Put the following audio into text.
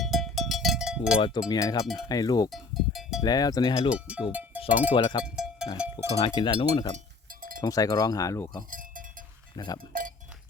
วัวตัวเมียนะครับ ให้ลูก แล้วตอนนี้ให้ลูกอยู่สองตัวแล้วครับลูกเขาหากินด้านนู้นนะครับ สงสัยเขาร้องหาลูกเขา นะครับ